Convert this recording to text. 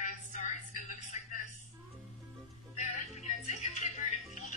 Starts, it looks like this. Then we're gonna take a paper and fold.